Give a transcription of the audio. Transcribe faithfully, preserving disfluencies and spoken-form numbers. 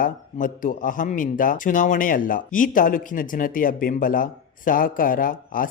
ಮತ್ತು ಅಹಂಯಿಂದ ಚುನಾವಣೆಯಲ್ಲ. ಈ ತಾಲೂಕಿನ ಜನತೆಯ ಬೆಂಬಲ, ಸಹಕಾರ.